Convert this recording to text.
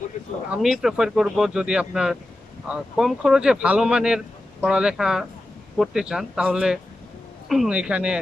আমি প্রেফার করব যদি আপনার কম খরচে ভালো মানের পড়ালেখা করতে চান তাহলে এখানে।